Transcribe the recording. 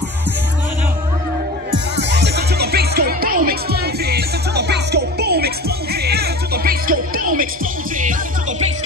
Listen to the bass go boom, exploding. Listen to the bass go boom, exploding. Listen to the bass go boom, exploding. Listen to the bass.